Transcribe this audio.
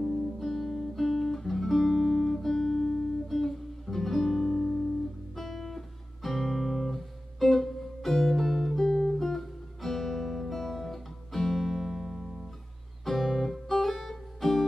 (no speech)